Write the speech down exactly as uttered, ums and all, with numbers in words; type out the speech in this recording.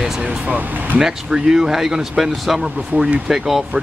It was fun. Next for you, how are you gonna spend the summer before you take off for